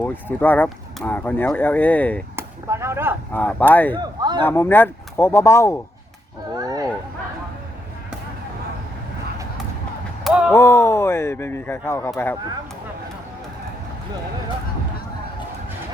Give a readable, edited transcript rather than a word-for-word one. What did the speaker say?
สุดยอดครับข้าวเหนียว LA ไปหน้ามุมเน็ตโคเบาๆโอ้โห โอ้ย ไม่มีใครเข้าไปครับ